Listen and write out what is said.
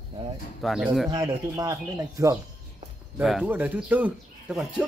Đấy. Toàn những người thứ hai, đời thứ ba không đến anh Trường. Đời chú là đời thứ tư. Thế còn trước.